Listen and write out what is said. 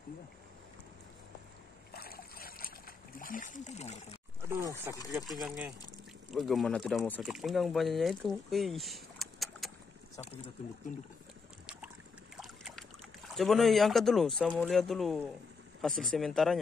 Aduh, sakit juga pinggangnya. Bagaimana tidak mau sakit pinggang banyaknya itu. Ih. Sampai kita tunduk-tunduk. Coba Noi angkat dulu, saya mau lihat dulu hasil sementaranya.